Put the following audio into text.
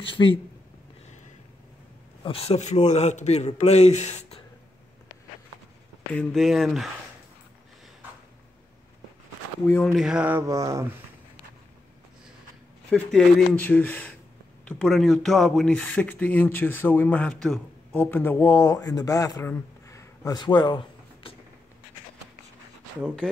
Feet of subfloor that has to be replaced. And then we only have 58 inches to put a new tub. We need 60 inches, so we might have to open the wall in the bathroom as well. Okay.